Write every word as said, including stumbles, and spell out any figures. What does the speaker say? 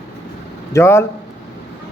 জল।